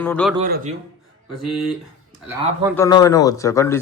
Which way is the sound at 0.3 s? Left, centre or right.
Right.